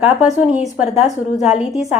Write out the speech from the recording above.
सकाळपासून ही स्पर्धा सुरू झाली. ती.